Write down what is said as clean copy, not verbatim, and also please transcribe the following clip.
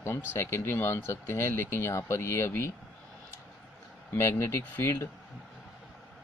हम सेकेंडरी मान सकते हैं, लेकिन यहाँ पर ये अभी मैग्नेटिक फील्ड।